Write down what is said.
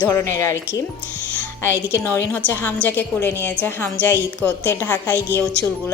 ধরনের আর কি। আর এদিকে নরিন হচ্ছে হামজাকে কোলে নিয়েছে। হামজা ঈদ করতে ঢাকায় গিয়েও চুলগুলো